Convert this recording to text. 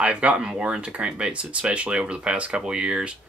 I've gotten more into crankbaits, especially over the past couple of years.